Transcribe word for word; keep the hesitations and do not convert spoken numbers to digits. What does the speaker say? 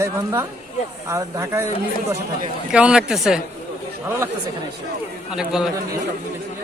গাইবান্ধা আর ঢাকায় মিরপুর দশে থাকে। কেমন লাগতেছে? ভালো লাগতেছে এখানে এসে। অনেক ভালো লাগতেছে।